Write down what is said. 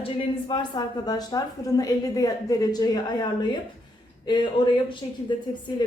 Aceleniz varsa arkadaşlar fırını 50 dereceye ayarlayıp oraya bu şekilde tepsiyle